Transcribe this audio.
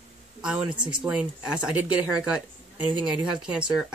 I wanted to explain, as I did get a haircut, anything, I do have cancer.